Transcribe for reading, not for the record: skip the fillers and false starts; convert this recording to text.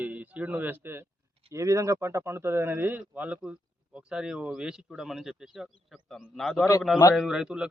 సీడ్ను వేస్తే ఏ విధంగా పంట పండుతుంది అనేది వాళ్ళకు ఒకసారి వేసి చూడమని చెప్పేసి చెప్తాను. నా ద్వారా ఒక నలుగురు ఐదుగురు రైతులకు.